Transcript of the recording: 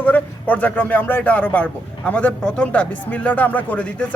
করে পর্যায়ক্রমে আমরা এটা আরও বাড়বো। আমাদের প্রথমটা বিসমিল্লাহটা আমরা করে দিতে।